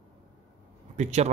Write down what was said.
Picture.